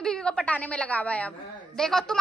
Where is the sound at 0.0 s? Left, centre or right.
Centre.